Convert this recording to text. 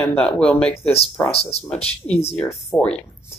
And that will make this process much easier for you.